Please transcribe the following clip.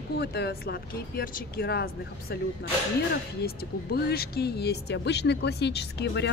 Это сладкие перчики разных абсолютно размеров. Есть и кубышки, есть и обычные классические варианты.